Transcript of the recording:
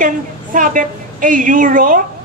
Can sabet a euro.